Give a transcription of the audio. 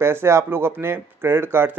पैसे आप लोग अपने क्रेडिट कार्ड से।